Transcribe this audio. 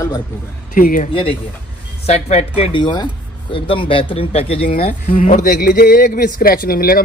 भरपूर है। ठीक है। ये देखिए सेट वेट के डियो है, एकदम बेहतरीन पैकेजिंग में। और देख लीजिए एक भी स्क्रैच नहीं मिलेगा।